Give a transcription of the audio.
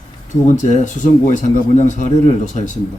두 번째, 수성구의 상가 분양 사례를 조사했습니다.